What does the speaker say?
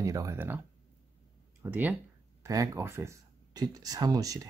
이라고 해야 되나? 어디에? Back office, 뒷 사무실에.